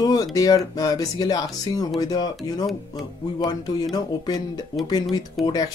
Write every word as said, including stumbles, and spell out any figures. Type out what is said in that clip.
So they are uh, basically asking whether you know uh, we want to you know open open with code.